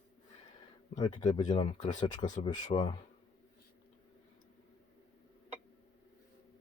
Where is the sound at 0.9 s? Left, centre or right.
Centre.